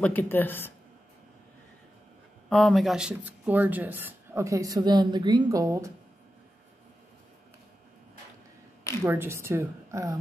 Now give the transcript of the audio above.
Look at this. Oh my gosh, it's gorgeous. Okay, so then the Greengold, gorgeous too.